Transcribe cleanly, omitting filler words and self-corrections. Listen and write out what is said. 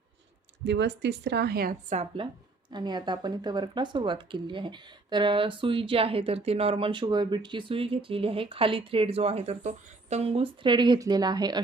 दिवस तिसरा आहे आजचा आपला आणि आता आपण इथं वर्कला सुरुवात केली आहे. तर सुई जी आहे तर ती नॉर्मल शुगर बीटची सुई घेतलेली आहे. खाली थ्रेड जो आहे तर तो तंगूस थ्रेड घेतलेला आहे.